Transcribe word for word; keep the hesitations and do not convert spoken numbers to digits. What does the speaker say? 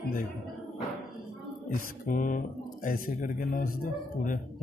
देखो इसको ऐसे करके नोच दो पूरे।